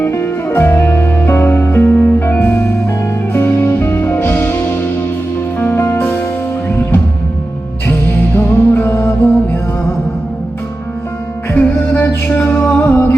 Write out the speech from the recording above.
뒤돌아보면 그대 추억이.